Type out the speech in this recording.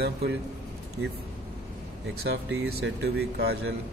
Example, if x of t is said to be causal